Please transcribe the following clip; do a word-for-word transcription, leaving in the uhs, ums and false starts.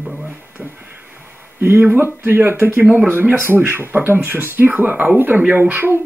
Была. И вот я таким образом я слышал. Потом всё стихло, а утром я ушёл.